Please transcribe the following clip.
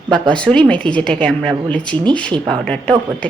বা কসুরি মেথি যেটাকে আমরা বলে চিনি, সেই পাউডারটা ওপর থেকে।